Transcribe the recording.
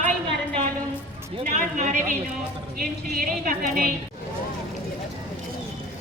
தாய் மறந்தாலும் நான் மறவேனோ என்று இறைமகனை.